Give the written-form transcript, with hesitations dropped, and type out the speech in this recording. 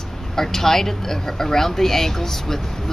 Are tied around the ankles with